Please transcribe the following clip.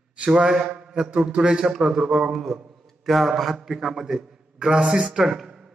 शिवाय या तुडतुड्याच्या प्रादुर्भावामुळं त्या भात पिकामध्ये ग्रासिस्टंट.